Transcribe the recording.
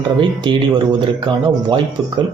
தேடி வருவதற்கான வாய்ப்புகள்.